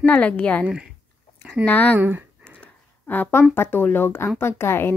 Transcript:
Nalagyan ng pampatulog ang pagkain.